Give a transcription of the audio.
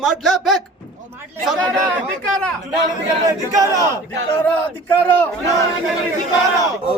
ಮಾಡಲೇಬೇಕು. ಧಿಕ್ಕಾರ, ಧಿಕ್ಕಾರ.